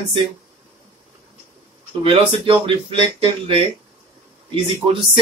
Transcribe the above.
Same. तो velocity of reflected ray is equal to.